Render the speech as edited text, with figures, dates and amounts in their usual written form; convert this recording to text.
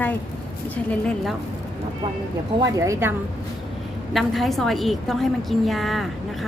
ไม่ใช่เล่นๆแล้วนับวันเดี๋ยวเพราะว่าเดี๋ยวไอ้ดำ ดำท้ายซอยอีกต้องให้มันกินยานะคะ